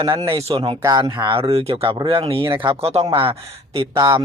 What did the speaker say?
นั้นในส่วนของการหารือเกี่ยวกับเรื่องนี้นะครับ ก็ต้องมาติดตาม